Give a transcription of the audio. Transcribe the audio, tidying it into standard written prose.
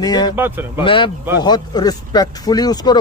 है। बात सुनें, मैं बहुत रिस्पेक्टफुली उसको।